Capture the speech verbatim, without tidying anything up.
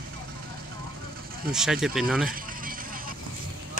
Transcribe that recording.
Nó sai cho bên nó này.